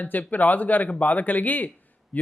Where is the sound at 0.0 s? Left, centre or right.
Left.